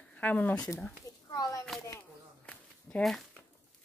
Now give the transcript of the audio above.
Hai mă, nu și da. Crawling with ants. Okay.